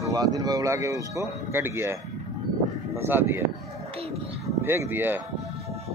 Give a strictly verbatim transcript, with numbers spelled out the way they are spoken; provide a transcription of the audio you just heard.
तो आदिल भाई उड़ा के उसको कट गया है, फंसा दिया है, फेंक दिया है।